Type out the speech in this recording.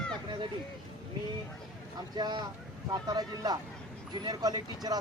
टाकण्यासाठी मी आमच्या सातारा जिल्हा junior college teacher.